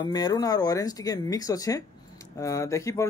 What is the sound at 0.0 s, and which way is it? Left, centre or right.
Speech, centre.